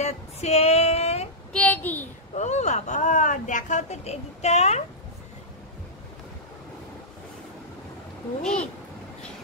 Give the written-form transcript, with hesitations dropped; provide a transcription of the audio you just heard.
যাচ্ছে টেডি। ও বাবা, দেখাও তো টেডিটা।